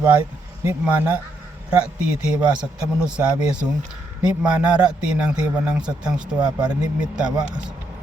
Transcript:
Nimmānaratī devā saddamanussāvesuṃ. Nimmānaratīnaṃ devānaṃ saddaṃ sutvā paranimmitavasavattī